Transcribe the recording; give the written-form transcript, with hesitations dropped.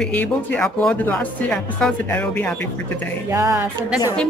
Be able to upload the last two episodes and I will be happy for today. Yeah, so that's the same.